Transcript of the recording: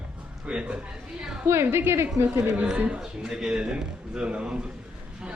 Bu yeter. Bu evde gerekmiyor televizyon. Evet, şimdi gelelim zurnanın.